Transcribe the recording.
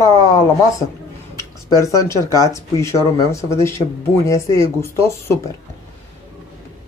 La masă. Sper să încercați puișorul meu, să vedeți ce bun este, e gustos, super!